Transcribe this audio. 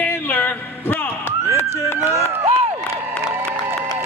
Chandler Crump. Yeah, Chandler.